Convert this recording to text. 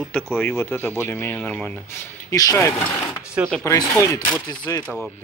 Тут такое, и вот это более-менее нормально. И шайба. Все это происходит вот из-за этого, блядь.